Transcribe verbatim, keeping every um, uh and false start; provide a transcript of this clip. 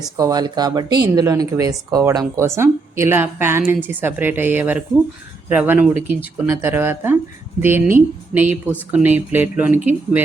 వేసుకోవాలి కాబట్టి ఇందులోనికి వేసుకోవడం కోసం ఇలా ప్యాన్ నుంచి సపరేట్ అయ్యే వరకు రవ్వను ఉడికించుకున్న తర్వాత దీన్ని నెయ్యి పూసుకున్న ఈ ప్లేట్లోనికి.